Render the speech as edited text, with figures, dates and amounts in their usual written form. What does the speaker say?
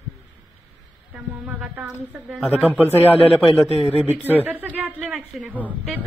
त्यामुळे मग आता आम्ही सगळ्यांना आता कंपल्सरी आलेल्या पहिलं ते रेबीजचं. इथले तर सगळे आतले वॅक्सिन आहे, हो ते.